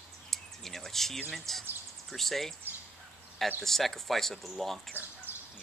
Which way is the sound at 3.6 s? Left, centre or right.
Centre.